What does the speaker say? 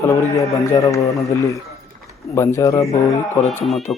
ಕಲಬುರಗಿಯ ಬಂಜಾರ ಭವನದಲ್ಲಿ ಬಂಜಾರ ಭೋವಿ ಕೊರಚ ಮತ್ತು.